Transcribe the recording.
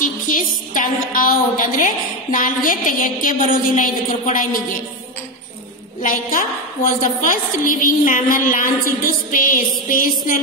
Stick his tongue out. ಅಂದ್ರೆ ನಾಲ್ಗೆ ತೆಗೆಯಕ್ಕೆ ಬರೋದಿಲ್ಲ ಇದು ಕ್ರೊಕೊಡೈಲಿಗೆ. Laika was the first living mammal launch into space. ಸ್ಪೇಸ್ನಲ್ಲಿ.